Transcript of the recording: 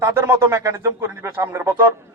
তাদের মতো মেকানিজম করে নিবে সামনের বছর।